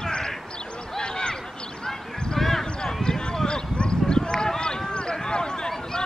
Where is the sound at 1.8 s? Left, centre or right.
Centre.